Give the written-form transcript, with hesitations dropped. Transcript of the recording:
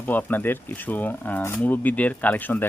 আপনাদের কিছু মুরব্বীদের কালেকশন।